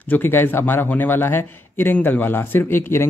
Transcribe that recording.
जो कि गाइज हमारा होने वाला है इरेंगल वाला। सिर्फ एक